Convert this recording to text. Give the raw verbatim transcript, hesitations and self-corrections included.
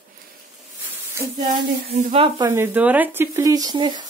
Взяли два помидора тепличных.